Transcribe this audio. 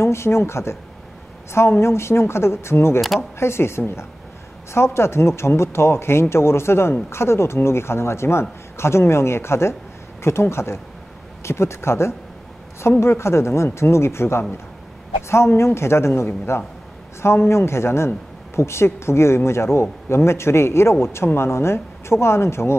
신용카드, 사업용 신용카드 등록에서 할 수 있습니다. 사업자 등록 전부터 개인적으로 쓰던 카드도 등록이 가능하지만 가족 명의의 카드, 교통카드, 기프트카드, 선불카드 등은 등록이 불가합니다. 사업용 계좌 등록입니다. 사업용 계좌는 복식 부기 의무자로 연매출이 1억 5천만 원을 초과하는 경우